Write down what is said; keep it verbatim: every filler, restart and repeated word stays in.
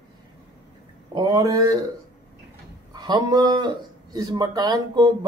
और हम इस मकान को।